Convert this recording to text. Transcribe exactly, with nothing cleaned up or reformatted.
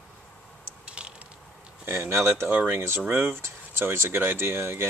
And now that the O-ring is removed, it's always a good idea again.